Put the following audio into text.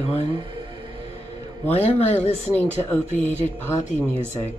Why am I listening to opiated poppy music?